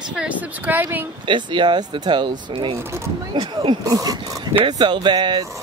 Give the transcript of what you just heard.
For subscribing. It's y'all, it's the toes for me. They're so bad.